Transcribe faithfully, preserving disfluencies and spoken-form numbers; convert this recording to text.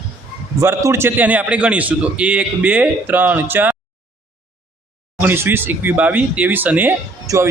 વર્તુળ છે તેને આપણે ગણીશું. તો એક, બે, ત્રણ, ચાર, ઓગણીસ, વીસ, એકવીસ, બાવીસ, ત્રેવીસ અને ચોવીસ.